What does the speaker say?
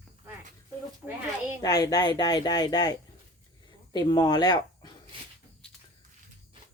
ไป ไปดูปู ไปหาเอง ได้ได้ได้ได้ได้ เต็มหม้อแล้ว